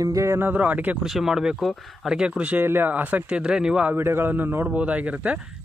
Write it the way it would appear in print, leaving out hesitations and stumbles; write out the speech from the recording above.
ನಿಮಗೆ ಏನಾದರೂ ಅಡಿಕೆ ಕೃಷಿ ಮಾಡಬೇಕು, ಅಡಿಕೆ ಕೃಷಿಯಲ್ಲಿ ಆಸಕ್ತಿ ಇದ್ದರೆ ನೀವು ಆ ವಿಡಿಯೋಗಳನ್ನು ನೋಡ್ಬೋದಾಗಿರುತ್ತೆ.